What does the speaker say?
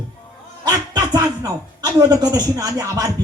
একটা চান্স নাও, আমি ওদের কথা শুনে আমি আবার।